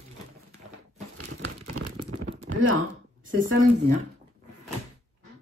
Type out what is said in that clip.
Là, c'est samedi, hein.